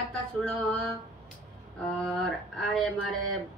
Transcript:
गाथा सुणो। और आ है मारे।